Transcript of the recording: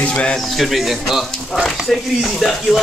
Man, it's good meeting you. All right, take it easy, Ducky.